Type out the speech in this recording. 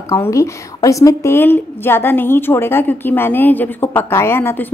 पकाऊंगी और इसमें तेल ज़्यादा नहीं छोड़ेगा, क्योंकि मैंने जब इसको पकाया ना तो इसमें।